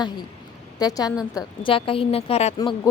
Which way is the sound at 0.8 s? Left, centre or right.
Centre.